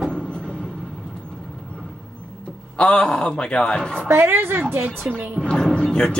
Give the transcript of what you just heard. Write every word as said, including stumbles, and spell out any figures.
Oh my god. Spiders are dead to me. You're dead.